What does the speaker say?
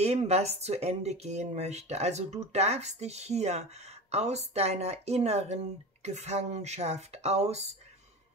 Dem, was zu Ende gehen möchte. Also du darfst dich hier aus deiner inneren Gefangenschaft, aus